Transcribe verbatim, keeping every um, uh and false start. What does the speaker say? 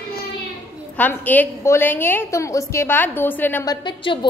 हम एक बोलेंगे, तुम उसके बाद दूसरे नंबर पे चुप।